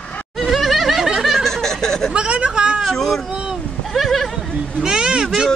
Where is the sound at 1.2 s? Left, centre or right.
Centre.